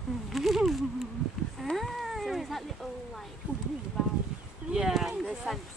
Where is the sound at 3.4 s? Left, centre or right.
Right.